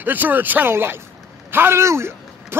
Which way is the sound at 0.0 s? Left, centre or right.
Right.